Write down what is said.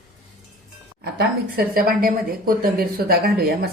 आता मिक्सरच्या भांड्यामध्ये कोथिंबीर सुद्धा घालूया.